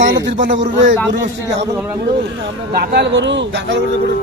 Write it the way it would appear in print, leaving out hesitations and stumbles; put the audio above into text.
53 গরু রে, গরু। দাতাল গরু। দাতাল গরু।